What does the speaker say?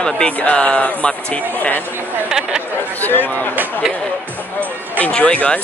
I'm a big My Petite fan. So yeah, enjoy, guys.